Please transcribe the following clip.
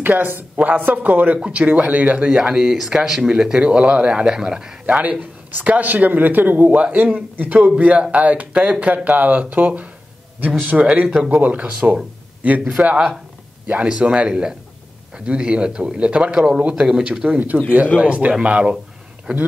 Kaas waxaa safka hore ku jiray wax la yidhaahdo yani iskaashi military oo labada dhinac dhex mara. Yani iskaashiga militarigu waa in Etoobiya ay qayb ka qaadato dib u soo celinta gobolka Sool iyo difaaca yani Somaliland, xuduudihii in la tago, ila tabar kale oo lagu taga ma jirto in Etoobiya la isticmaalo.